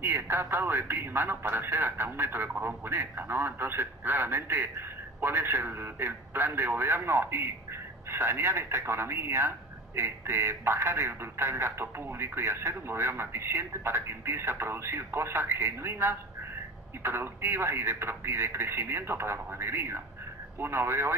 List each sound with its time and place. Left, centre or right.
0.0 s speech: right